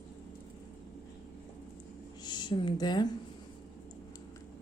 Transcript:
Şimdi.